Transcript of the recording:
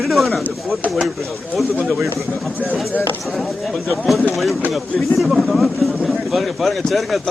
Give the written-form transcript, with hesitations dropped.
போட்டு வழி விட்டுருங்க, போட்டு கொஞ்சம் வழி விட்டுருங்க, கொஞ்சம் போட்டு வழி விட்டுருங்க ப்ளீஸ். பாருங்க பாருங்க, சேருங்க.